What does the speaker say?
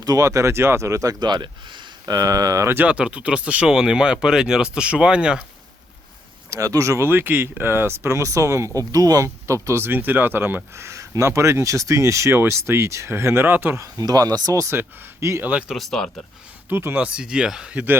Обдувати радіатор і так далі. Радіатор тут розташований, має переднє розташування, дуже великий, з примусовим обдувом, тобто з вентиляторами. На передній частині ще ось стоїть генератор, два насоси і електростартер. Тут у нас йде